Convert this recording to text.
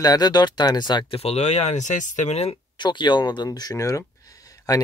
4 tanesi aktif oluyor. Yani ses sisteminin çok iyi olmadığını düşünüyorum. Hani